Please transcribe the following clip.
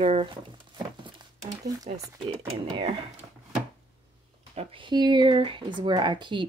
I think that's it in there. Up here is where I keep